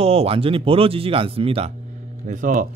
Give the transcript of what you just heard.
완전히 벌어지지가 않습니다. 그래서.